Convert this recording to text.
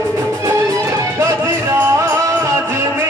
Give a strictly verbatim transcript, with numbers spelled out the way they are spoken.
गजराज।